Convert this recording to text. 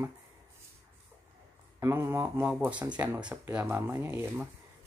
Emang mau bosan sih anu resep drama mah nya ieu mah.